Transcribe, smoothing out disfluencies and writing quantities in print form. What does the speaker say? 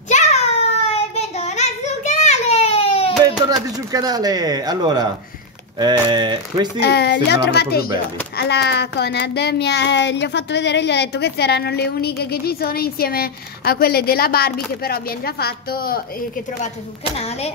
Ciao e bentornati sul canale! Bentornati sul canale! Allora, questi li ho trovate io belli. Alla Conad, gli ho fatto vedere, gli ho detto che queste erano le uniche che ci sono insieme a quelle della Barbie che però abbiamo già fatto e che trovate sul canale.